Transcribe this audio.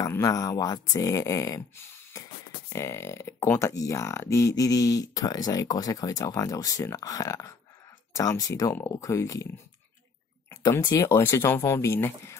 啊，或者哥德爾啊，呢啲強勢角色佢走翻就算啦，係啦，暫時都冇區建。咁至於我嘅出裝方面咧。